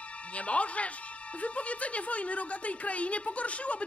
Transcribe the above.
Nie możesz? Wypowiedzenie wojny rogatej krainie pogorszyłoby